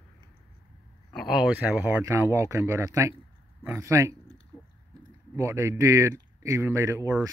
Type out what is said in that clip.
I always have a hard time walking, but I think what they did even made it worse.